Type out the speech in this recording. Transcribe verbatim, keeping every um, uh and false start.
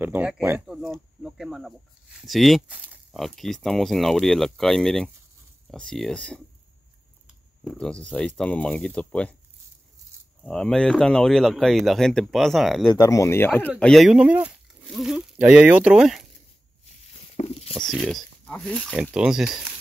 Perdón. bueno. Ya que Estos no, no queman la boca. Sí, aquí estamos en la orilla de la calle, miren. Así es. Entonces ahí están los manguitos, pues. A medio está en la orilla de la calle y la gente pasa, les da armonía. Aquí, ahí hay uno, mira. Uh-huh. Y ahí hay otro, ¿eh? Así es. Así. Entonces.